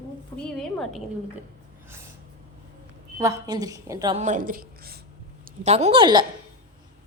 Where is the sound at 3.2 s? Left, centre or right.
Centre.